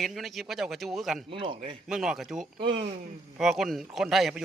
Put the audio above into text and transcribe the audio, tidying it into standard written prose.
เห็นอยู่ในคลิปเขาเจ้ากระจูคือกัน เมืองนอกเลย เมืองนอกกระจู เออ เพราะว่าคนไทยไป